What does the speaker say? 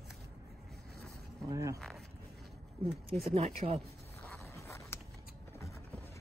Wow. Here's a nitrile.